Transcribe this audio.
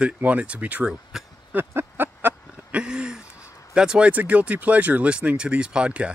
want it to be true. That's why it's a guilty pleasure listening to these podcasts.